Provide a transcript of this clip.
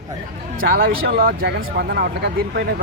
చాలా విషయంలో జగన్ స్పందన అవట్లేదు, దీనిపైన.